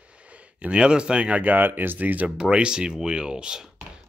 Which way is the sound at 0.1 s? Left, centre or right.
Right.